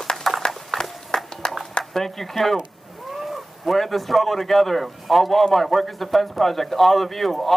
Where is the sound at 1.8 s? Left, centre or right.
Left.